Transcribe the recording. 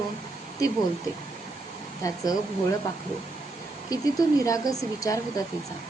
ती बोलते. त्याचं भोळं पाखरू. किती तो निरागस विचार होता तिचा.